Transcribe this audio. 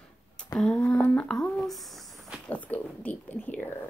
Let's go deep in here.